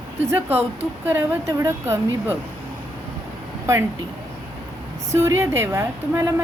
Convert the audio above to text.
तुझं कौतुक करावं तेवढं कमी बघ. पणती. सूर्यदेवा, तुम्हाला.